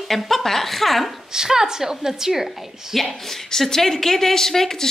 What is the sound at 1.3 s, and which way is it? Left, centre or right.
A woman's voice, centre.